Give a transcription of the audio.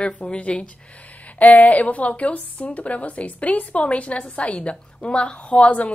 Perfume, gente. Eu vou falar o que eu sinto pra vocês, principalmente nessa saída. Uma rosa.